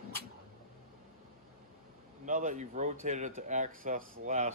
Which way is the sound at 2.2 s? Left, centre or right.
Right.